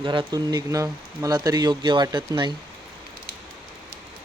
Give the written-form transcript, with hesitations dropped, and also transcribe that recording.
घरातून निघणं मला तरी योग्य वाटत नाही.